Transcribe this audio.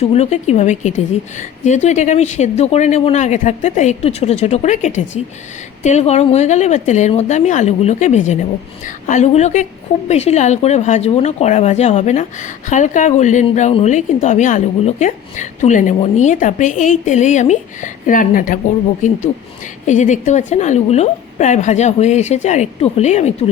কচুগুলোকে কীভাবে কেটেছি। যেহেতু এটাকে আমি সেদ্ধ করে নেব না আগে থাকতে, তাই একটু ছোট ছোট করে কেটেছি। তেল গরম হয়ে গেলে এবার তেলের মধ্যে আমি আলুগুলোকে ভেজে নেব। আলুগুলোকে খুব বেশি লাল করে ভাজবো না, কড়া ভাজা হবে না, হালকা গোল্ডেন ব্রাউন হলেই কিন্তু আমি আলুগুলোকে তুলে নেব। নিয়ে তারপরে এই তেলেই আমি রান্নাটা করব। কিন্তু এই যে দেখতে পাচ্ছেন আলুগুলো প্রায় ভাজা হয়ে এসেছে, আর একটু হলেই আমি তুলে।